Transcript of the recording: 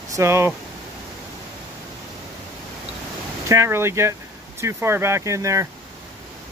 So can't really get too far back in there.